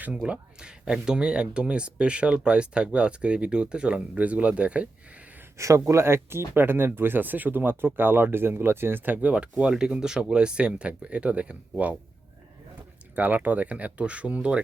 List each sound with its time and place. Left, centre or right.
0.1 s speech: centre
5.5 s speech: right
9.2 s speech: centre
13.1 s speech: right